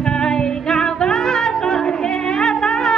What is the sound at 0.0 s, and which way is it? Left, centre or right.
Music, centre.